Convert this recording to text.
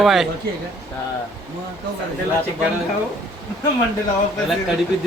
Bye. मंडेला. त्याला कढी.